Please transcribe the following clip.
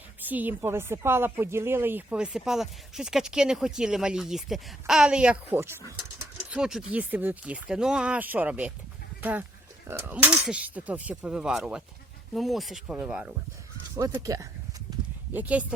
Всі їм повисипала, поділила їх, повисипала. Щось качки не хотіли малі їсти, але як хочуть. Хочуть їсти, будуть їсти. Ну а що робити? Та мусиш то все повиварувати. Ну мусиш повиварувати. Отаке. Якесь.